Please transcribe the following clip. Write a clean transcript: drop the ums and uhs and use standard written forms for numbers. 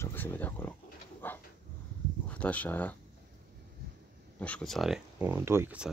Știu că se vede acolo. Ofta așa aia. Nu știu câți are. 1, 2, câți are.